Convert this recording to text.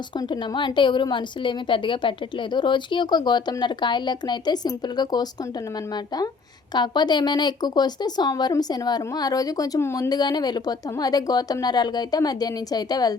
కోసుకుంటున్నాము. అంటే ఎవరు మనుషులు ఏమీ పెద్దగా పెట్టట్లేదు. రోజుకి ఒక గోతంన్నర కాయల లెక్కనైతే సింపుల్గా కోసుకుంటున్నాం అనమాట. కాకపోతే ఏమైనా ఎక్కువ కోస్తే సోమవారం, శనివారం ఆ రోజు కొంచెం ముందుగానే వెళ్ళిపోతాము. అదే గోతంన్నరలుగా అయితే మధ్యాహ్నం నుంచి అయితే వెళ్తాము.